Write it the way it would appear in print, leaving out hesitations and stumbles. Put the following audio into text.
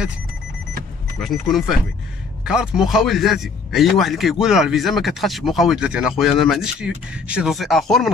باش نكونوا فاهمين، كارت مقاول ذاتي. اي واحد اللي كيقول راه الفيزا ما كتخدش بمقاول ذاتي، أنا خويا أنا ما عنديش شي dossier آخر من.